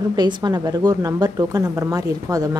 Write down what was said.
Place பண்ண பிறகு ஒரு number, token number மாதிரி இருக்கும். அதை.